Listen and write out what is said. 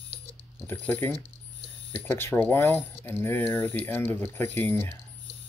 With the clicking. It clicks for a while, and there at the end of the clicking